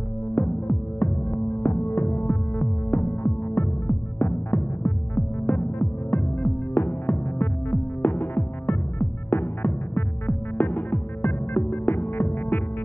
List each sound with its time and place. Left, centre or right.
0.3 s music: left